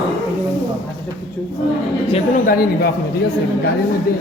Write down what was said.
আছে সব কিছু। যে কোনো গাড়ি নিবা আপনি, ঠিক আছে? গাড়ির মধ্যে।